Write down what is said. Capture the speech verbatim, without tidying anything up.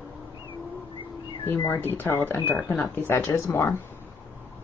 be more detailed and darken up these edges more.